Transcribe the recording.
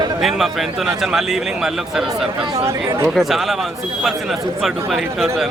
నేను మా ఫ్రెండ్తో వచ్చాను. మళ్ళీ ఈవినింగ్ మళ్ళీ ఒకసారి వస్తాను ఫస్ట్ షోకి. చాలా బాగుంది, super cinema, super duper hit అవుతుంది.